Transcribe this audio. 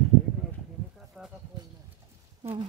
Eu vou catar pra coisa, né?